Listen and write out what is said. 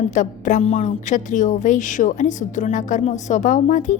તપ બ્રાહ્મણો, ક્ષત્રિયો, વૈશ્યો અને શૂદ્રોના કર્મો સ્વભાવમાંથી.